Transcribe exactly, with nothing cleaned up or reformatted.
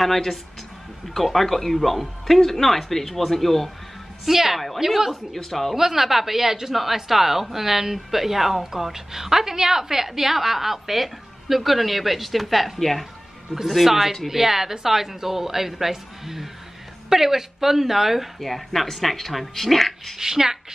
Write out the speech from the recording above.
And I just got, I got you wrong. Things look nice, but it wasn't your style. I knew Yeah, it, was, it wasn't your style. It wasn't that bad, but yeah, just not my style. And then, but yeah, oh god. I think the outfit, the out out outfit looked good on you, but it just didn't fit. Yeah. The, the size, yeah, the sizing's all over the place. Mm. But it was fun though. Yeah, now it's snacks time. Snacks! Snacks.